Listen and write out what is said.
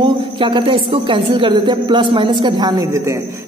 वो क्या करते हैं, इसको कैंसिल कर देते हैं, प्लस माइनस का ध्यान नहीं देते हैं।